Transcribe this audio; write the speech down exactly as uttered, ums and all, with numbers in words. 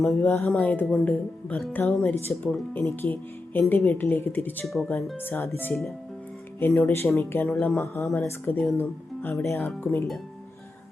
പ്രേമവിവാഹമായതുകൊണ്ട് ഭർത്താവ് മരിച്ചപ്പോൾ എനിക്ക് എന്റെ വീട്ടിലേക്ക് തിരിച്ചു പോകാൻ സാധിച്ചില്ല. എന്നോട് ക്ഷമിക്കാനുള്ള മഹാമനസ്കതയൊന്നും അവിടെ ആർക്കുമില്ല.